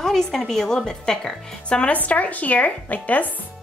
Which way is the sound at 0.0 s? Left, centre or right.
Centre.